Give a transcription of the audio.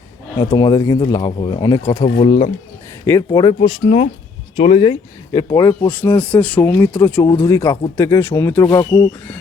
তোমাদের কিন্তু লাভ হবে। অনেক কথা বললাম। এর পরের প্রশ্ন চলে যাই। এর পরের প্রশ্ন এসেছে সৌমিত্র চৌধুরী কাকুর থেকে। সৌমিত্র কাকু